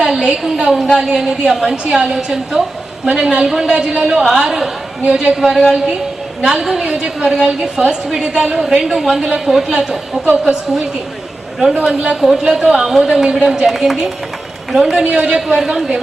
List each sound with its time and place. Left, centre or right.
0.0 s a woman's voice: centre
5.0 s a woman's voice: centre
5.3 s a woman's voice: centre
11.9 s a woman's voice: centre
15.1 s a woman's voice: centre